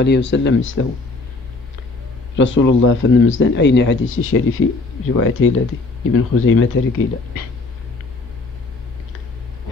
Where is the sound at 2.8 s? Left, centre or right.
Left.